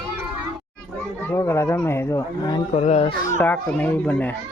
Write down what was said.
છોકરા જમે જો, આન શાક ને એ બને.